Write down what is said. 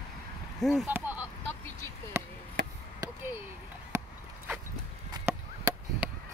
और पापा तब भी जीत गए। ओके।